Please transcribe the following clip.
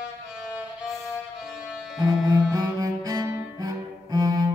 (no speech)